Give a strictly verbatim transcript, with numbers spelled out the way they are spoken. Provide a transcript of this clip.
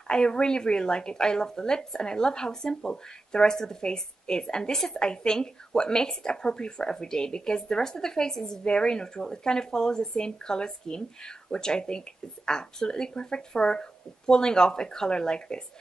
I really, really like it. I love the lips and I love how simple the rest of the face is. And this is, I think, what makes it appropriate for every day, because the rest of the face is very neutral. It kind of follows the same color scheme, which I think is absolutely perfect for pulling off a color like this.